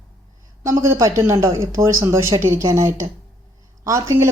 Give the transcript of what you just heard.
നമുക്കിത് പറ്റുന്നുണ്ടോ എപ്പോഴും സന്തോഷമായിട്ടിരിക്കാനായിട്ട്? ആർക്കെങ്കിലും?